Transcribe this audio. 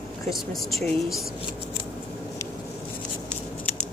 Christmas trees.